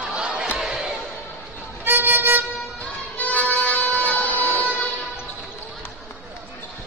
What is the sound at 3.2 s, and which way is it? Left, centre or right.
Music, left.